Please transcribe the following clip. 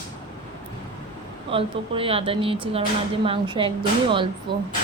অল্প করে আদা নিয়েছি, কারণ আজ মাংস একদমই অল্প।